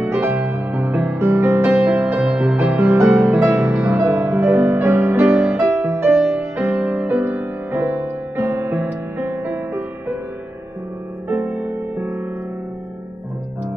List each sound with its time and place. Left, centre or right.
0.0 s music: right
1.1 s music: right
1.9 s music: right
2.7 s music: right
3.3 s music: right
4.1 s music: right
6.0 s music: centre
6.5 s music: right